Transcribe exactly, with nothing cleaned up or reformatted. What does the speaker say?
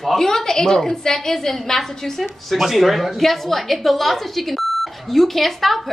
Do you know what the age of consent is in Massachusetts? sixteen, right? Guess what? If the law says she can, you can't stop her.